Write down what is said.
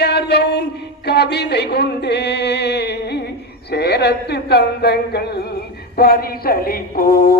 கவிதை கொண்டு சேரத்து தந்தங்கள் பரிசளிப்போ.